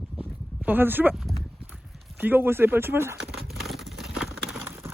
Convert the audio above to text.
가자, 출발! 비가 오고 있어요. 빨리 출발하자.